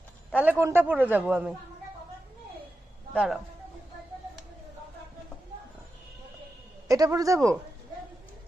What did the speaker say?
তাহলে কোনটা পরে যাব আমি? দাঁড়াও, এটা পরে যাব।